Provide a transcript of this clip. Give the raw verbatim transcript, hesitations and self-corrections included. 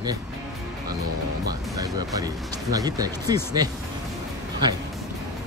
ね、あのー、まあだいぶやっぱりつなぎってのはきついですね。はい。